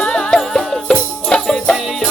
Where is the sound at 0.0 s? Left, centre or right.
Centre.